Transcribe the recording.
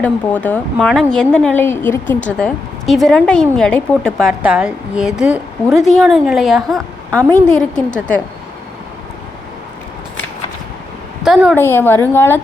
போது மனம் எந்த நிலையில் இருக்கின்றது? இவ்விரண்டையும் எடை போட்டு பார்த்தால் எது உறுதியான நிலையாக அமைந்து இருக்கின்றது? தன்னுடைய வருங்கால.